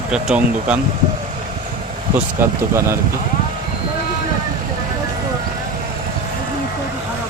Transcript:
একটা টং দোকান, ফুচকার দোকান আর কি।